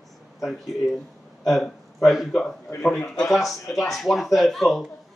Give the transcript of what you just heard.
Thank you, Ian. Right, you've got probably a glass one third full.